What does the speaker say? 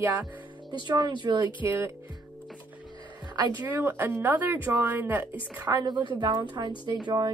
Yeah, this drawing's really cute. I drew another drawing that is kind of like a Valentine's Day drawing.